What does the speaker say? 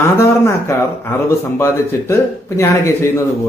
സാധാരണക്കാർ അറിവ് സമ്പാദിച്ചിട്ട് ഇപ്പൊ ഞാനൊക്കെ ചെയ്യുന്നത് പോലെ.